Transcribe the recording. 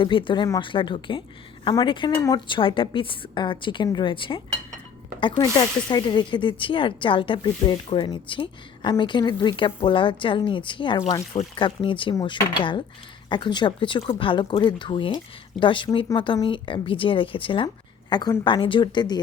ভেতরে মশলা ঢোকে। আমার এখানে মোট 6টা পিস চিকেন রয়েছে। এখন এটা একটা সাইডে রেখে দিচ্ছি আর চালটা প্রিপেয়ার করে নিচ্ছি। আমি এখানে 2 কাপ পোলাওয়ের চাল নিয়েছি আর 1/4 কাপ নিয়েছি মসুর ডাল। এখন সব কিছু খুব ভালো করে ধুয়ে 10 মিনিট মতো আমি ভিজিয়ে রেখেছিলাম। এখন পানি ঝরতে দিয়ে।